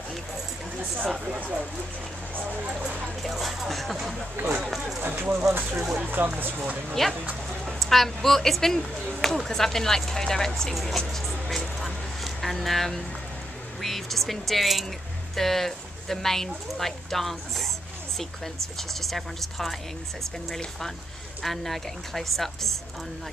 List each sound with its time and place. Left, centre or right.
3.3 s a woman's voice: centre
5.0 s speech: right
5.8 s speech: centre
6.0 s speech: right
6.9 s a woman's voice: centre
11.8 s a sound: centre
13.7 s a woman's voice: centre